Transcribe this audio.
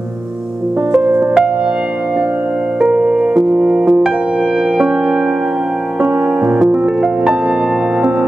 (no speech)